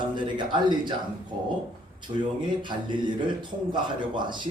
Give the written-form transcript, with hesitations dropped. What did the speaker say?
사람들에게 알리지 않고 조용히 갈릴리를 통과하려고 하신.